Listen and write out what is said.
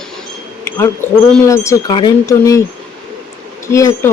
আর গরম লাগছে, কারেন্টও নেই, কি একটা।